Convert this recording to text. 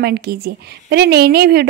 कीजिए। मेरे नई नई वीडियो।